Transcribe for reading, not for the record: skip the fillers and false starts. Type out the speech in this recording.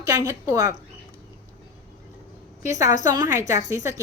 แกงเห็ดปวก พี่สาวส่งมาให้จากศรีสะเก